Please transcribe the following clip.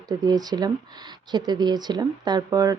দিয়েছিলাম, খেতে দিয়েছিলাম। তারপর।